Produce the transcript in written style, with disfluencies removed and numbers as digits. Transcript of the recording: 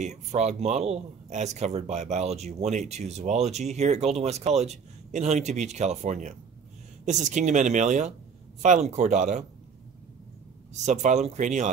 Frog model as covered by Biology 182 Zoology here at Golden West College in Huntington Beach, California. This is Kingdom Animalia, Phylum Chordata, Subphylum Craniata.